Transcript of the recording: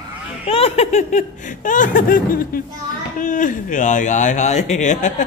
Rồi rồi thôi.